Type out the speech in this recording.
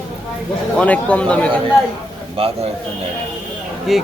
অনেক কম দামে। কি?